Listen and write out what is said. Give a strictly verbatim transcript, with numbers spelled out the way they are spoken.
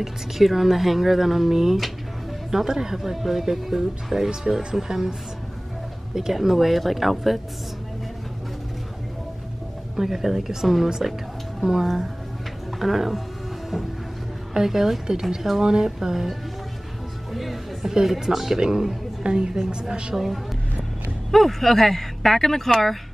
It's cuter on the hanger than on me. Not that I have like really big boobs, but I just feel like sometimes they get in the way of like outfits. Like I feel like if someone was like more, I don't know. I like I like the detail on it, but I feel like it's not giving anything special. Whew, okay, back in the car.